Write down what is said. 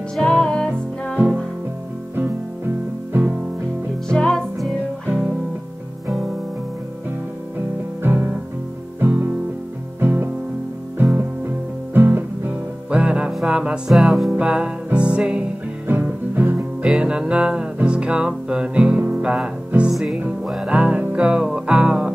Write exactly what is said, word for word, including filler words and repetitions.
Just know, you just do. When I find myself by the sea, in another's company, by the sea, when I go out.